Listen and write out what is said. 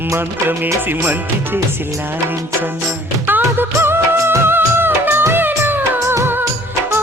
మంత్రమేసి మంచి చేసి లాలించనా. ఆదుకో. నాయనా.